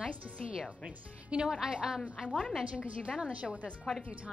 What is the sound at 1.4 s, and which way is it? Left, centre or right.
Speech, centre.